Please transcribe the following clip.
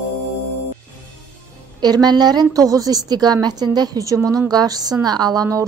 Ermənilərin Tovuz istiqamətində hücumunun qarşısını alan